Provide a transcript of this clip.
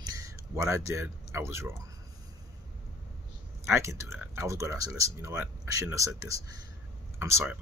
What I did, I was wrong. I can do that. I was going to say, listen, you know what? I shouldn't have said this. I'm sorry.